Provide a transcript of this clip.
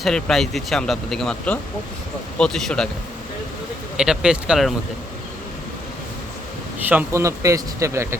শাড়ির প্রাইস দিচ্ছি আমরা আপনাদেরকে মাত্র 2500 টাকা। এটা পেস্ট কালারের মধ্যে, সম্পূর্ণ পেস্ট টাইপের একটা।